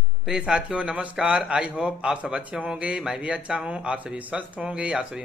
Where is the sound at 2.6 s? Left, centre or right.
Right.